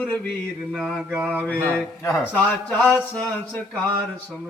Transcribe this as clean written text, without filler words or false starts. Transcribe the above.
વીર ના ગાવે, સાચા સંસ્કાર.